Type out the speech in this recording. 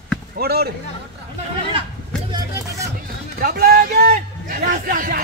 ഓട് ഓട്. Double again. Yes.